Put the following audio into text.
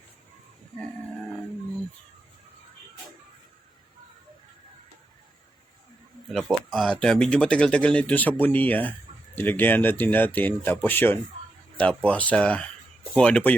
Ayan. Ano po, at medyo matagal-tagal na ito sa Bunia. Nilagyan natin. Tapos yun. Tapos kung ano pa.